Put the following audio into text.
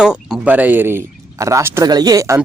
ಬರೆಯಿರಿ. ರಾಷ್ಟ್ರಗಳಿಗೆ.